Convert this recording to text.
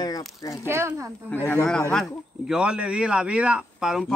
¿Qué, don Santos? Que no era fácil. Yo le di la vida para un